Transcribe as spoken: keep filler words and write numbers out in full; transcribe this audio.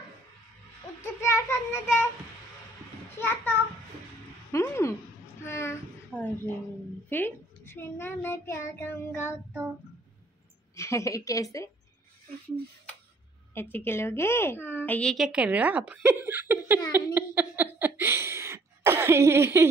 उससे प्यार करने दे किया तो। हम्म। हाँ। अरे फिर? फिर ना मैं प्यार करूंगा तो। कैसे? ऐसे खेलोगे? हाँ। ये क्या कर रहे हो आप? ये।